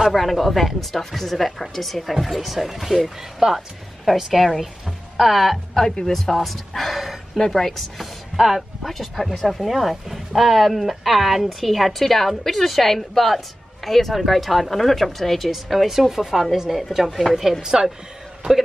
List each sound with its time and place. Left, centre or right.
0.1 s speech: centre
6.0 s speech: centre
7.4 s speech: centre
7.7 s speech: centre
15.5 s speech: centre
17.6 s speech: right